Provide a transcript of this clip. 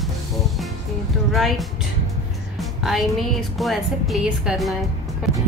Okay, तो right I में इसको ऐसे प्लेस करना है।